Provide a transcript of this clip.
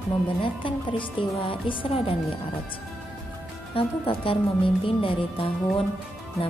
Membenarkan peristiwa Isra dan Mi'raj. Abu Bakar memimpin dari tahun